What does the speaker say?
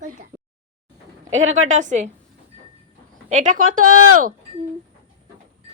এখানে কয়টা আছে? এটা কত?